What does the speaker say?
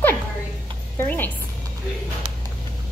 Good. Very nice.